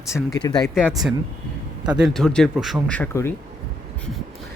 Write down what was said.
আছেন, গেটের দায়িত্বে আছেন, তাদের ধৈর্যের প্রশংসা করি।